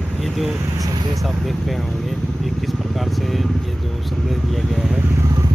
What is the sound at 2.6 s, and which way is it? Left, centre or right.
Speech, centre.